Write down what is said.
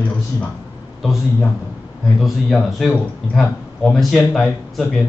游戏嘛，都是一样的，哎，都是一样的。所以你看，我们先来这边。